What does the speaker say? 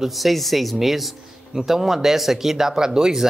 De 6 em 6 meses. Então uma dessa aqui dá para 2